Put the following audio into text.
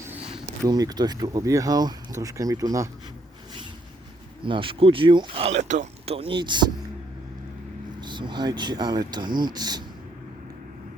Tu mi ktoś tu objechał, troszkę mi tu naszkodził, ale to nic. Słuchajcie, ale to nic.